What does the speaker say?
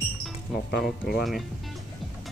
Lokal puluhan ya.